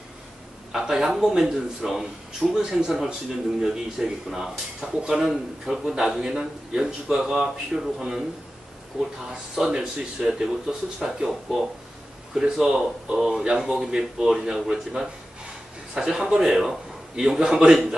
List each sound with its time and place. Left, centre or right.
0.7 s speech: centre
9.0 s a man's voice: centre